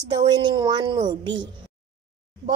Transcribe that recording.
The winning one will be.